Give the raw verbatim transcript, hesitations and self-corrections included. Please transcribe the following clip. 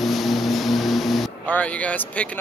All right, you guys, picking